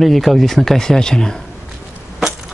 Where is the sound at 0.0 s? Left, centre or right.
Centre.